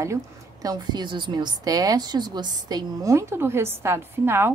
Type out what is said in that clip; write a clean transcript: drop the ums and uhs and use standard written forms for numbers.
Então, fiz os meus testes, gostei muito do resultado final.